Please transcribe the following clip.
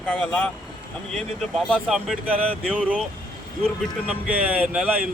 ಆಗಲ್ಲ. ನಮ್ಗೇನಿದ್ರು ಬಾಬಾ ಸಾಹೇಬ್ ಅಂಬೇಡ್ಕರ್ ದೇವರು, ಇವ್ರು ಬಿಟ್ಟು ನಮಗೆ ನೆಲ ಇಲ್ಲ.